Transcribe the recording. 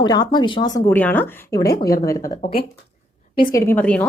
ഒരു ആത്മവിശ്വാസം കൂടിയാണ് ഇവിടെ ഉയർന്നു വരുന്നത്. Okay, please guide me Mother.